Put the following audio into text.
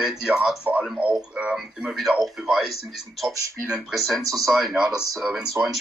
Die er hat, vor allem auch immer wieder auch beweist, in diesen Top-Spielen präsent zu sein. Ja, dass wenn so ein